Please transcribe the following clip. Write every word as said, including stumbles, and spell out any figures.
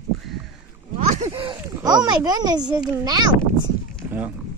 Oh my goodness, his mouth. Yeah.